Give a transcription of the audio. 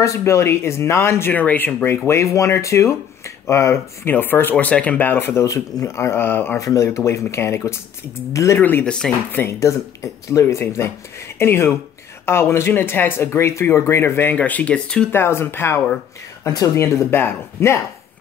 First ability is non-generation break, wave 1 or 2. You know, first or second battle for those who aren't familiar with the wave mechanic. It's literally the same thing. It's literally the same thing. Anywho, when this unit attacks a grade 3 or greater Vanguard, she gets 2,000 power until the end of the battle. Now,